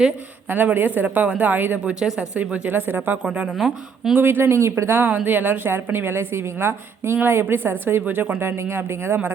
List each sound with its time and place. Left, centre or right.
0.4 s a woman's voice: right
2.0 s speech: centre
2.4 s speech: right
3.2 s speech: centre
3.5 s a woman's voice: centre
4.1 s a woman's voice: right
5.1 s a woman's voice: right